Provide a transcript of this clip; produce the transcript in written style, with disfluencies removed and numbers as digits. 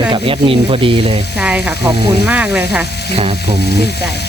กับแอดมินพอดีเลย ใช่ค่ะ ขอบคุณมากเลยค่ะ ครับผม ชื่นใจ